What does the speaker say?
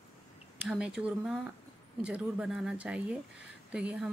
हमें चूरमा ज़रूर बनाना चाहिए। तो ये हम।